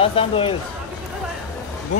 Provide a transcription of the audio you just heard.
Assam Royals.